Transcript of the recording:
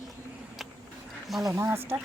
ভালো না মাছটা?